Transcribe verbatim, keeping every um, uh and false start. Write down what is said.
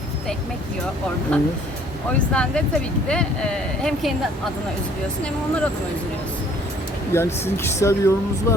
De ekmek yiyor orada. Evet. O yüzden de tabii ki de e, hem kendi adına üzülüyorsun hem onlar adına üzülüyorsun. Yani sizin kişisel bir yorumunuz var.